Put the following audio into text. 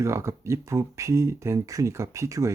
우리가 아까 if P then Q니까 PQ가.